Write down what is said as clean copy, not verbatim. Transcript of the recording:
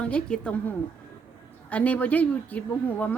ยายจิตต้องฮู้ อันนี้บ่ ยายจิตบ่ฮู้ว่า